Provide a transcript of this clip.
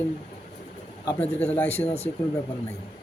আপনাদের কাছে লাইসেন্স আছে, কোনো ব্যাপার নাই।